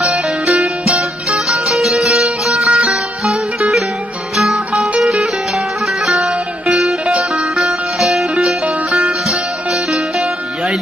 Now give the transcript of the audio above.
(no speech)